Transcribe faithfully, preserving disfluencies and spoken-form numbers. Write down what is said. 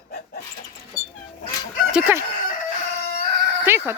Тікай. Тихо.